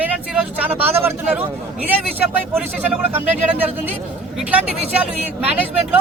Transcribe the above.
Parents ఈ రోజు చాలా బాధపడుతున్నారు. ఇదే విషయంపై పోలీస్ స్టేషన్ లో కూడా కంప్లైంట్ చేయడం జరుగుతుంది. ఇట్లాంటి విషయాలు ఈ మేనేజ్మెంట్ లో.